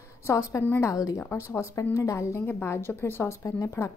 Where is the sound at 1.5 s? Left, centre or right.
Left.